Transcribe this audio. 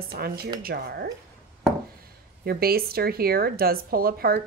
Onto your jar. Your baster here does pull apart